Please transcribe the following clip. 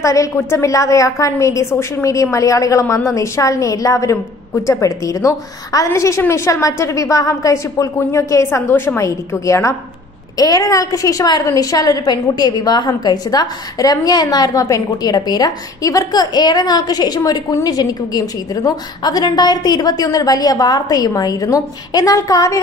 തലയിൽ കുറ്റമില്ലാതെയാക്കാൻ വേണ്ടി social media മലയാളികളും അന്ന് നിഷാലിനെ എല്ലാവരും കുറ്റപ്പെടുത്തിയിരുന്നു. അതിനുശേഷം നിഷാൽ മറ്റൊരു വിവാഹം കഴിച്ചപ്പോൾ കുഞ്ഞൊക്കെയായി സന്തോഷമായിരിക്കുകയാണ്. ഏറെ നാൾക്ക് ശേഷമായിരുന്നു നിഷാൽ ഒരു പെൺകുട്ടിയെ വിവാഹം കഴിച്ചത്. രമ്യ എന്നായിരുന്നു ആ പെൺകുട്ടിയുടെ പേര്. ഇവർക്ക് ഏറെ നാൾക്ക് ശേഷം ഒരു കുഞ്ഞ് ജനിക്കുകയും ചെയ്തിരുന്നു. അത് 2021 വലിയ വാർത്തയുമായിരുന്നു. എന്നാൽ കാവ്യ